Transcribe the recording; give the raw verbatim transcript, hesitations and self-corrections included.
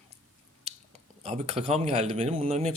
Abi kakam geldi benim. Bunların hepsi.